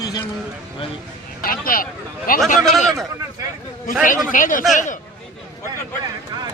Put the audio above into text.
Side side.